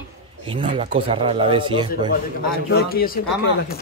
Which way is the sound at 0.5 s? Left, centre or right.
Centre.